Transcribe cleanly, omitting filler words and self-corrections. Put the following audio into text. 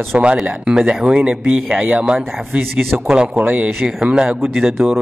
Somaliland. Madaxweyne Biixi ayaa maanta xafiiskiisa kulan kula yeeshay xubnaha guddida.